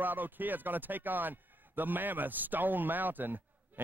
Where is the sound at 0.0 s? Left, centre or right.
Right.